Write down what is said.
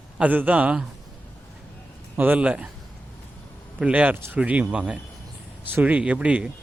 அதுதான் முதல்ல பிள்ளையார் சுழிம்பாங்க. சுழி எப்படி?